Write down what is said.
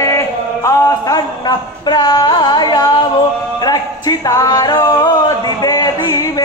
आसन्न प्रायावो रक्षितारो दिवे दिवे।